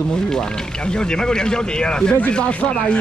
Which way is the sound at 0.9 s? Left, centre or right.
Left.